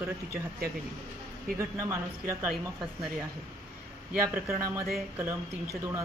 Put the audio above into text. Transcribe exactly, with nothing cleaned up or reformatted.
करत तिची हत्या केली. ही घटना माणुसकीला काळीमा फासणारी आहे. या प्रकरणामध्ये कलम तीनशे दोन.